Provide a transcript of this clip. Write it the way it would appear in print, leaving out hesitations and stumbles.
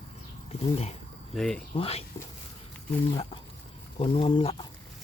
เป็นจั่งใด ได้ โอ้ย นุ่มละ พอนวมละ